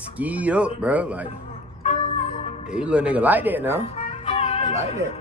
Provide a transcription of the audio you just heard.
Skied up, bro. Like, they little nigga like that now. They like that.